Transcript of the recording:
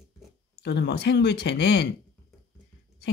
또는 뭐 생물체는.